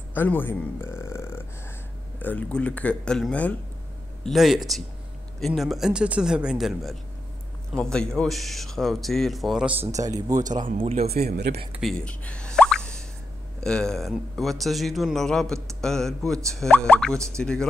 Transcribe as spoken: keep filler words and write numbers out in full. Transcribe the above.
المهم آه، يقول لك المال لا يأتي، إنما أنت تذهب عند المال. ما تضيعوش خاوتي الفرص نتاع les bots، راهم ولاو فيهم ربح كبير. آه، وتجدون رابط آه، ال bot في bot التليجرام.